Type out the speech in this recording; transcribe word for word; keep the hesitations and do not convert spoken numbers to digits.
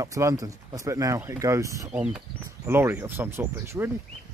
Up to London. I expect now it goes on a lorry of some sort, but it's really